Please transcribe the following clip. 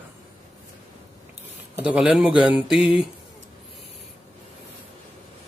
Atau kalian mau ganti.